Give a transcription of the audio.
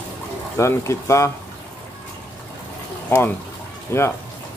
Dan kita on ya.